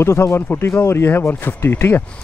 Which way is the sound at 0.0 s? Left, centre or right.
Left.